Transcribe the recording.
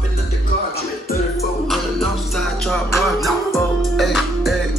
In the car, 34 on the north side, chop bar, 4, 8, 8.